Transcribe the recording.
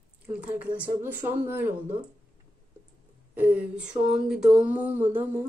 Evet arkadaşlar, bu da şu an böyle oldu. Şu an bir dağılma olmadı ama.